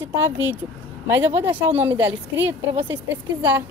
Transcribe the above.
Editar vídeo. Mas eu vou deixar o nome dela escrito para vocês pesquisar.